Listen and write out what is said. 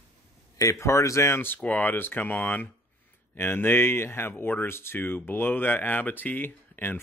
A partisan squad has come on, and they have orders to blow that abatis and